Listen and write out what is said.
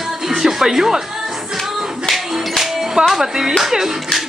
Еще поет. Папа, ты видишь?